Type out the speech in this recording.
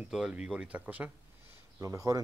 El vigor y estas cosas. Lo mejor.